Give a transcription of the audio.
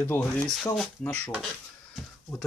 Я долго искал, нашел. Вот.